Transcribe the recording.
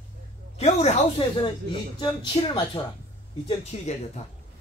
겨울에 하우스에서는 2.7을 맞춰라. 2.7이 제일 좋다.